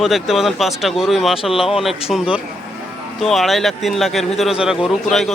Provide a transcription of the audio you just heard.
দেখতে পাচ্ছেন পাঁচটা গরুই মাশাআল্লাহ অনেক সুন্দর। তো 2.5 লাখ 3 লাখের ভিতরে যারা গরু ক্রয়।